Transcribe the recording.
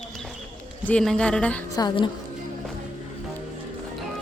ജീവനക്കാരുടെ സാധനം.